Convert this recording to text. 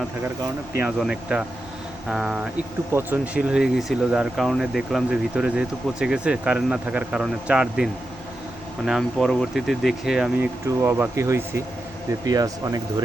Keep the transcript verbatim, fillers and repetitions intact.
থাকার কারণে পেঁয়াজ অনেকটা একটু পচনশীল হয়ে গেছিলো, যার কারণে দেখলাম যে ভিতরে যেহেতু পচে গেছে, কারেন্ট না থাকার কারণে চার দিন, মানে আমি পরবর্তীতে দেখে আমি একটু অবাকই হয়েছি যে পেঁয়াজ অনেক ধরে।